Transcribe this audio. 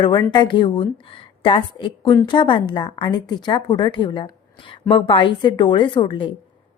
वरवंटा घेऊन त्यास एक कुंचा बांधला आणि तिच्या पुढं ठेवला. मग बाईचे डोळे सोडले.